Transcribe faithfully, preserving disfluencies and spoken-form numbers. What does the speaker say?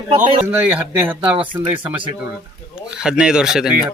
ಈ ಹದಿನೈದು ಹದಿನಾರು ವರ್ಷದಿಂದ ಈ ಸಮಸ್ಯೆ ಐತೆ ನೋಡ್ರಿ. ಹದಿನೈದು ವರ್ಷದಿಂದ.